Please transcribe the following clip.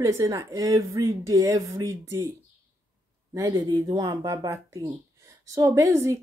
Place say na every day, every day na dem dey do am bad bad thing. So basically.